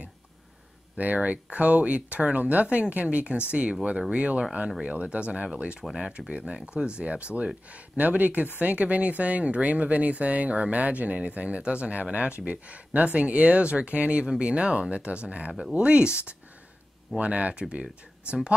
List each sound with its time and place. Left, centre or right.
0.9 s speech: right
14.2 s speech: centre